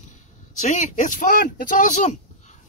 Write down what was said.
See, it's fun. It's awesome.